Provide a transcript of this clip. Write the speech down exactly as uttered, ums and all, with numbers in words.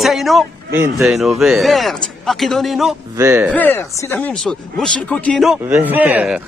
تاينو. مين تاينو vert. Vert. اقيدونينو. Vert. Vert, c'est la même chose. واش الكوكينو؟ Vert.